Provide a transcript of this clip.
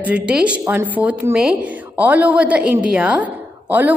British on 4th May all over the India.